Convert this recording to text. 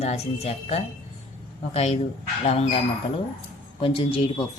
దాల్చిన చెక్క, ఒక 5 లవంగా ముక్కలు, కొంచెం జీడిపప్పు.